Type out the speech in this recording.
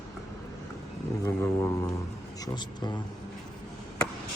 Задоволено часто.